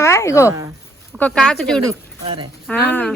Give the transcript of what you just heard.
ఇగో ఒక కాకు చూడు.